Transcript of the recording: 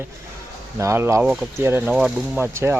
ને હાલ આવક અત્યારે નવા ડૂમમાં છે.